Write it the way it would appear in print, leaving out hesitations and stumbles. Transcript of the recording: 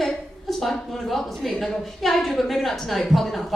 Okay, that's fine. You want to go out? Let's meet. And I go, yeah, I do, but maybe not tonight. Probably not.